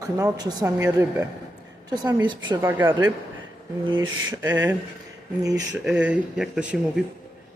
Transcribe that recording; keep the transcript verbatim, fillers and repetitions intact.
No, czasami rybę. Czasami jest przewaga ryb niż, e, niż e, jak to się mówi,